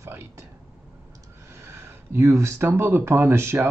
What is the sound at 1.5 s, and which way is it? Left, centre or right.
Speech, right.